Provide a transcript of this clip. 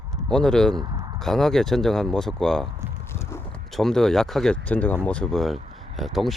오늘은 강하게 전정한 모습과 좀 더 약하게 전정한 모습을 동시에.